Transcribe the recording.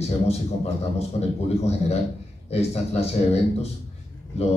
Y compartamos con el público general esta clase de eventos.